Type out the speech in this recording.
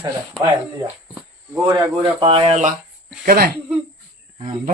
पायाला तुझ्या गोऱ्या गोऱ्या पायाला का नाही? हा.